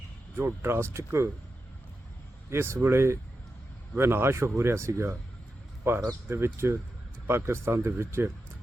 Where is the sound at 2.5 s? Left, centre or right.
Right.